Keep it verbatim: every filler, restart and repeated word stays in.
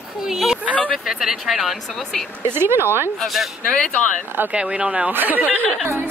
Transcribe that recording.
Queen. I hope it fits. I didn't try it on, so we'll see. Is it even on? Oh, there. No, it's on. Okay, we don't know.